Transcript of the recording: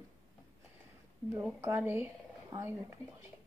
Blocare a YouTube-ului.